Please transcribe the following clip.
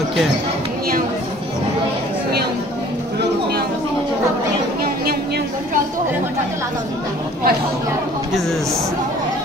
Okay. This is.